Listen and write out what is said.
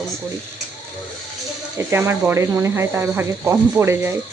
করি, এতে আমার বরের মনে হয় তার ভাগে কম পড়ে যায়।